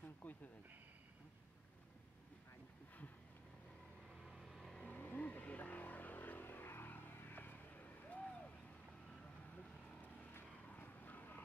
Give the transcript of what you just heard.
អង្គុយធ្វើអី? ទៅទៀត។